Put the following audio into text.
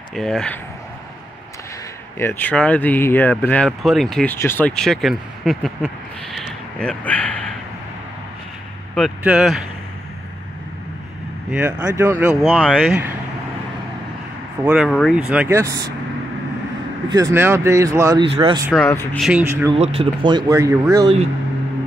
Yeah. Yeah, try the banana pudding. Tastes just like chicken. Yep. But, yeah, I don't know why. For whatever reason. I guess because nowadays a lot of these restaurants are changing their look to the point where you really